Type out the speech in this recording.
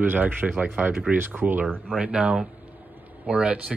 It was actually like 5 degrees cooler. Right now, we're at